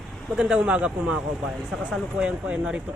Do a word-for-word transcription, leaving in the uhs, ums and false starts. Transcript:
Magandang umaga po, mga kababayan. Sa kasalukuyan po ay narito.